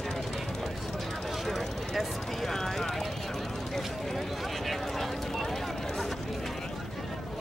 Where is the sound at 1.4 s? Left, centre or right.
Centre.